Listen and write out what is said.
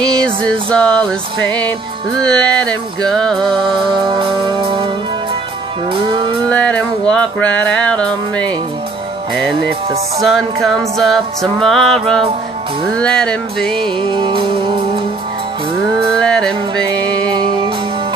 Eases all his pain, let him go. Let him walk right out on me. And if the sun comes up tomorrow, let him be. Let him be.